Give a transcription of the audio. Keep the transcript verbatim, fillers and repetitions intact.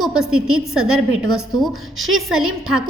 उपस्थितीत सदर भेटवस्तू श्री सलीम ठाकूर.